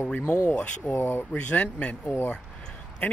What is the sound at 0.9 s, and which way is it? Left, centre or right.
Speech, left.